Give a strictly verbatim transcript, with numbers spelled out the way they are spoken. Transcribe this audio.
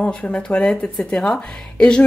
Je fais ma toilette, et cetera. Et je